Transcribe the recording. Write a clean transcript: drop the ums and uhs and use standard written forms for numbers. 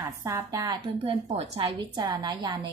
อาจทราบได้เพื่อนๆ โปรดใช้วิจารณญาณใน